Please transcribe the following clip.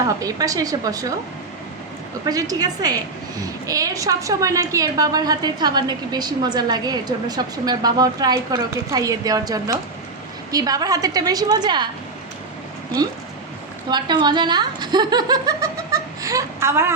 হবে। এ পাশে এসে বসো, ওই পাশে ঠিক আছে। এর সব সময় নাকি এর বাবার হাতের খাবার নাকি বেশি মজা লাগে, এর জন্য সবসময় বাবাও ট্রাই করে ওকে খাইয়ে দেওয়ার জন্য। কি বাবার হাতেরটা বেশি মজা? হুম, তোমারটা মজা না? আবার।